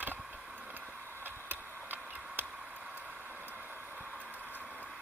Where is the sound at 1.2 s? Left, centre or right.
Right.